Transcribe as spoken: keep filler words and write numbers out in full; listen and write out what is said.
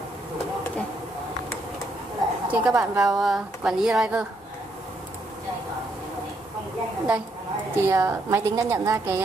Okay. Thì các bạn vào uh, quản lý driver. Đây thì uh, máy tính đã nhận ra cái.